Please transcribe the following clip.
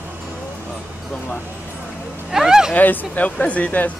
Ó, vamos lá. É o presente, é.